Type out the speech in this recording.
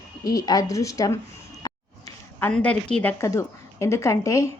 ఈ అదృష్టం అందరికీ దక్కదు. ఎందుకంటే.